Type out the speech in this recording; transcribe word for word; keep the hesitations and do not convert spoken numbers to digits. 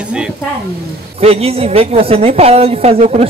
Muito carinho. Feliz em ver que você nem pararam de fazer o crochê.